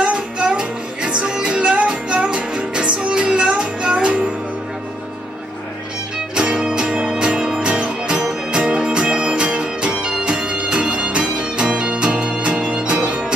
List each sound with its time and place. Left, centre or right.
0.0 s music: right
6.4 s music: right